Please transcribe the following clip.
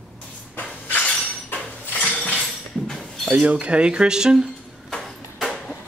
Are you okay, Christian?